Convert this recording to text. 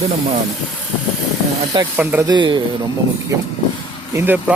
நம்ம அட்டாக் பண்ணுறது ரொம்ப முக்கியம். இந்த.